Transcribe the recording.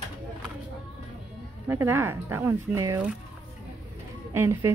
Look at that. That one's new. And